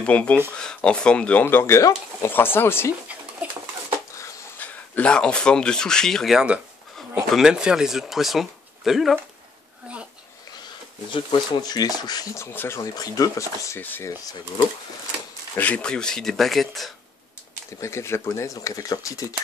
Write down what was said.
Bonbons en forme de hamburger. On fera ça aussi. Là, en forme de sushi, regarde. On peut même faire les œufs de poisson. T'as vu là? Ouais. Les œufs de poisson au-dessus des sushis. Donc ça, j'en ai pris deux parce que c'est rigolo. J'ai pris aussi des baguettes. Des baguettes japonaises, donc avec leur petit étui.